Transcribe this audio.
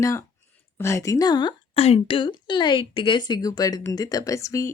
వదినా అంటూ లైట్గా సిగ్గుపడుతుంది తపస్వి.